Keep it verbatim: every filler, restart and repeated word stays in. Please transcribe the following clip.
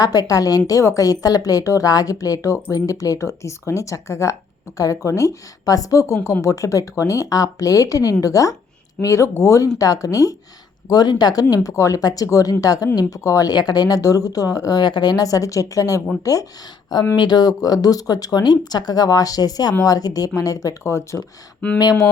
పెట్టాలి అంటే ఒక ఇత్తల ప్లేటు, రాగి ప్లేటు, వెండి ప్లేటు తీసుకొని చక్కగా కడుక్కొని పసుపు కుంకుమ బొట్లు పెట్టుకొని ఆ ప్లేట్ నిండుగా మీరు గోరింటాకుని గోరింటాకుని నింపుకోవాలి. పచ్చి గోరింటాకుని నింపుకోవాలి. ఎక్కడైనా దొరుకుతూ ఎక్కడైనా సరే చెట్లు అనేవి ఉంటే మీరు దూసుకొచ్చుకొని చక్కగా వాష్ చేసి అమ్మవారికి దీపం అనేది పెట్టుకోవచ్చు. మేము.